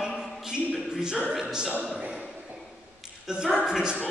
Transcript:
we keep it, preserve it, and celebrate it. The third principle